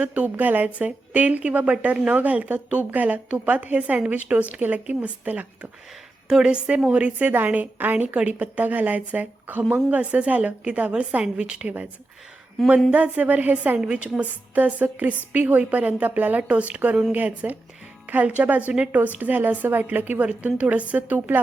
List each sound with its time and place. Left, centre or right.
0.0 s a woman's voice: right
6.4 s a woman's voice: centre
12.9 s a woman's voice: right
13.8 s a woman's voice: right
16.4 s a woman's voice: right
17.1 s a woman's voice: right